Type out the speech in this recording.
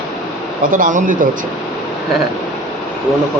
কতটা আনন্দিত হচ্ছে? হ্যাঁ, পুরোনো।